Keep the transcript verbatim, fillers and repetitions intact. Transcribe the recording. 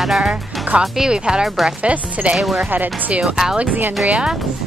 Had our coffee, we've had our breakfast. Today we're headed to Alexandria.